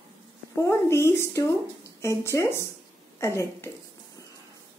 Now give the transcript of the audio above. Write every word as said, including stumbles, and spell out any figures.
Fold these two edges a little.